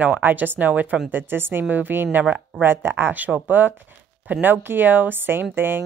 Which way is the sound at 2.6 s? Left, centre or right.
Right.